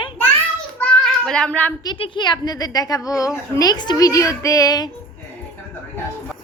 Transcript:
বলে আমরা আম কেটে খেয়ে আপনাদের দেখাবো নেক্সট ভিডিওতে।